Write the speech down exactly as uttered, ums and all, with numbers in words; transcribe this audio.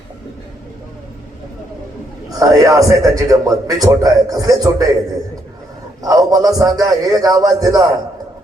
हा, हे असं आहे त्यांची गंमत. मी छोटा आहे. कसले छोटे आहे ते? अहो, मला सांगा, एक आवाज दिला.